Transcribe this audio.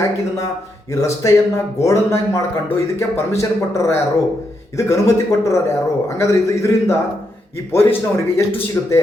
ಯಾಕೆ ಇದನ್ನ ಈ ರಸ್ತೆಯನ್ನು ಗೋಡನ್ನಾಗಿ ಮಾಡ್ಕೊಂಡು ಇದಕ್ಕೆ ಪರ್ಮಿಷನ್ ಕೊಟ್ಟರ ಯಾರು? ಇದಕ್ಕೆ ಅನುಮತಿ ಕೊಟ್ಟರ ಯಾರು? ಹಂಗಾದ್ರೆ ಇದರಿಂದ ಈ ಪೊಲೀಸ್ನವರಿಗೆ ಎಷ್ಟು ಸಿಗುತ್ತೆ?